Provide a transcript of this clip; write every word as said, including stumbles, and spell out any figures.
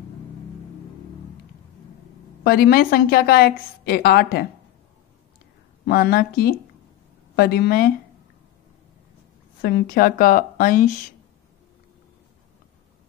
परिमेय संख्या का एक्स आठ है, माना कि परिमेय संख्या का अंश।